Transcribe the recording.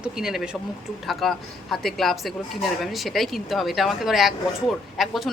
কিনে নেবে, সব মুখ টুক ঢাকা, হাতে গ্লাভস, এগুলো কিনে নেবে। আমি সেটাই কিনতে হবে। এটা আমাকে ধরো এক বছর, এক বছর।